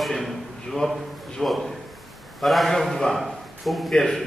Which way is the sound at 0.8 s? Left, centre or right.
Left.